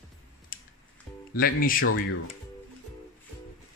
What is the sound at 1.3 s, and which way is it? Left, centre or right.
Speech, left.